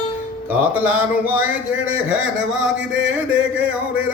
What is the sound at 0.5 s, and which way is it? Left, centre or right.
A man's voice, centre.